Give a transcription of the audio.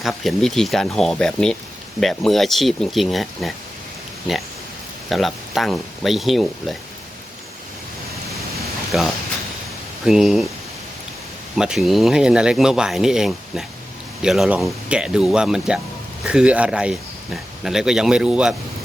ครับเห็นวิธีการห่อแบบนี้แบบมืออาชีพจริงๆฮะนะ เนี่ย สำหรับตั้งไว้หิ้วเลย ก็ เพิ่ง มาถึงให้นาเล็กเมื่อบ่ายนี้เองนะเดี๋ยวเราลองแกะดูว่ามันจะคืออะไรนะนาเล็กก็ยังไม่รู้ว่า